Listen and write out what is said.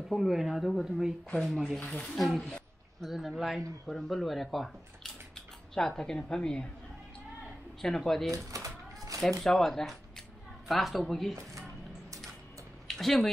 ꯊꯣꯛ ꯂꯣꯏꯔꯦꯅ, ꯑꯗꯨꯒ ꯑꯗꯨꯝ ꯑꯩ ꯈꯣꯏꯔꯝꯃꯒꯦꯕꯀꯣ ꯑꯩꯒꯤꯗꯤ꯫ ꯑꯗꯨꯅ ꯂꯥꯏ ꯅꯨꯡ ꯈꯣꯏꯔꯝꯕ ꯂꯣꯏꯔꯦꯀꯣ꯫ ꯆꯥ ꯊꯛꯀꯦꯅ ꯐꯝꯃꯤꯌꯦ꯫ ꯏꯆꯥꯅꯨꯄꯥꯗꯤ ꯀꯔꯤꯝ ꯆꯥꯎ ꯌꯥꯗ꯭ꯔꯦ, ꯀ꯭ꯂꯥꯁ ꯇꯧꯕꯒꯤ꯫ ꯑꯁꯦꯡꯕ꯫